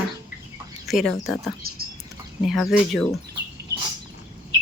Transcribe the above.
ફેરવતા હતા. ને હવે જુઓ.